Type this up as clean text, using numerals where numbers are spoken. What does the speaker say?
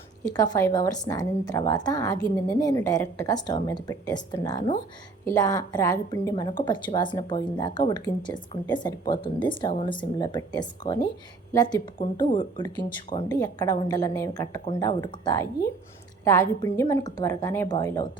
ఇక 5 అవర్స్ నానిన తర్వాత ఆ గిన్నెని నేను డైరెక్ట్గా స్టవ్ మీద పెట్టేస్తున్నాను. ఇలా రాగిపిండి మనకు పచ్చివాసన పోయిందాక ఉడికించేసుకుంటే సరిపోతుంది. స్టవ్ను సిమ్లో పెట్టేసుకొని ఇలా తిప్పుకుంటూ ఉడికించుకోండి. ఎక్కడ ఉండలనేవి కట్టకుండా ఉడుకుతాయి. రాగిపిండి మనకు త్వరగానే బాయిల్ అవుతుంది.